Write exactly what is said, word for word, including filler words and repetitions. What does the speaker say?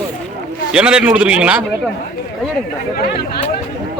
என்ன ரேட்னு கொடுத்துருக்கீங்கண்ணா?